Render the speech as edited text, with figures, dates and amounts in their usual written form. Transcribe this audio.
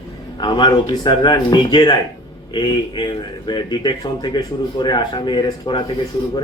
আমার অফিসাররা নিজেরাই এই ডিটেকশন থেকে শুরু করে আসামি অ্যারেস্ট করা থেকে শুরু করে।